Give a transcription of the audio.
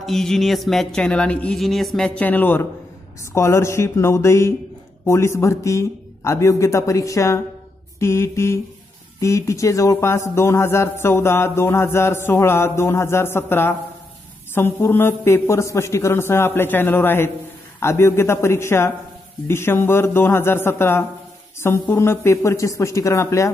ई genius math channel आणि ई genius math चॅनलवर scholarship, नवोदयी, police भरती, अभियोग्यता परीक्षा, TETचे जवळपास 2014, 2016, 2017 संपूर्ण पेपर स्पष्टीकरणसह आपल्या चॅनलवर आहेत. अभियोग्यता परीक्षा डिसेंबर 2017 संपूर्ण पेपरचे स्पष्टीकरण आपल्या.